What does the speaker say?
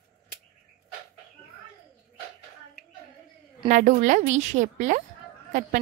நடுவில் வி ஷேப்பில் கட் பண்ணி.